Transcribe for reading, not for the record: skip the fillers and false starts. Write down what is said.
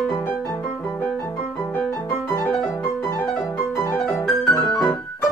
(no speech)